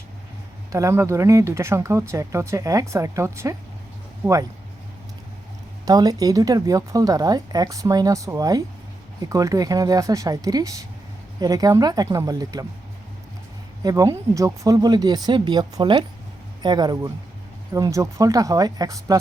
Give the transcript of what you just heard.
তাহলে আমরা ধরে নিই দুইটা সংখ্যা হচ্ছে, একটা হচ্ছে এক্স আর একটা হচ্ছে ওয়াই। তাহলে এই দুইটার বিয়োগফল দাঁড়ায় x minus y equal to এখানে দেওয়া আছে 37, এটাকে আমরা 1 নম্বর লিখলাম। এবং যোগফল বলে দিয়েছে বিয়োগফলের 11 গুণ, এবং যোগফলটা হয় এক্স প্লাস।